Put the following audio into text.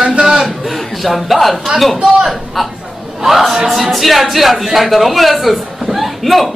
Jandarm! Jandarm? Nu! Actor! Cine a zis actor? O mână sus! Nu!